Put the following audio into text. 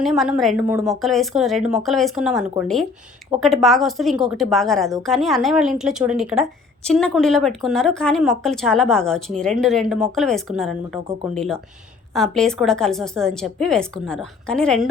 మనం 2-3 మొక్కలు వేసుకుని 2 మొక్కలు వేసుకున్నాం అనుకోండి, ఒకటి బాగా వస్తుంది, ఇంకొకటి బాగా రాదు. కానీ అన్నయ్య వాళ్ళ ఇంట్లో చూడండి, ఇక్కడ చిన్న కుండీలో పెట్టుకున్నారు, కానీ మొక్కలు చాలా బాగా వచ్చినాయి. రెండు రెండు మొక్కలు వేసుకున్నారు అనమాట ఒక్కొక్క కుండీలో. ప్లేస్ కూడా కలిసి వస్తుందని చెప్పి వేసుకున్నారు. కానీ రెండు.